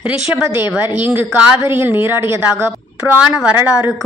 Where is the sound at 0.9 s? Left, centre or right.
Right.